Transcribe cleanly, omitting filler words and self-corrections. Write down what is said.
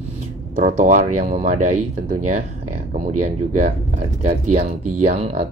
Trotoar yang memadai tentunya ya, kemudian juga ada tiang-tiang.